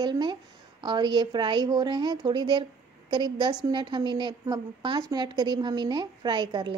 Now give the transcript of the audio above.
में और ये फ्राई हो रहे हैं। थोड़ी देर करीब 10 मिनट हम इन्हें, 5 मिनट करीब हम इन्हें फ्राई कर लें।